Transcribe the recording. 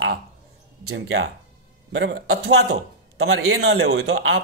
આ જેમ કે આ, બરાબર? અથવા તો તમારે એ ન લેવું હોય તો આ.